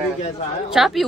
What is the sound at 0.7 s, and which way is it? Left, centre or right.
Speech, centre.